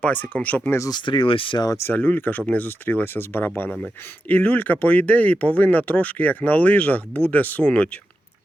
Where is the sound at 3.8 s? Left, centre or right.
Left.